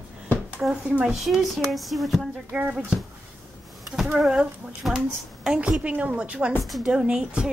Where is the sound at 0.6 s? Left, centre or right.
Centre.